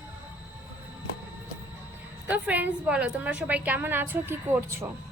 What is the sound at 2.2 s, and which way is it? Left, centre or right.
A woman's voice, centre.